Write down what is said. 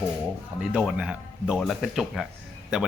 โหคำนี้โดนนะฮะโดนแล้วก็จุกฮะแต่วัน